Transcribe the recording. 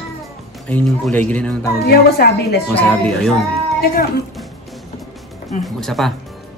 Ayun yung kulay green. Anong tawag Yeah, wasabi. Let's try. Wasabi, ayun. Teka. Isa pa.